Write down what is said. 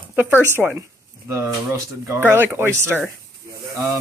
The first one. The roasted garlic oyster.